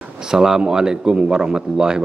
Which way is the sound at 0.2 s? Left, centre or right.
Centre.